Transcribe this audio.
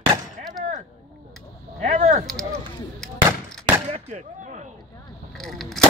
Hammer! Hammer! Ejected.